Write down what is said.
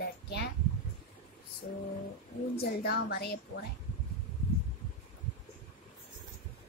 இருக்கேன். ஸோ ஊஞ்சல் தான் வரைய போகிறேன்.